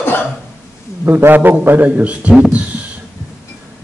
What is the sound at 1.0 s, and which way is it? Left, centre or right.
Speech, right.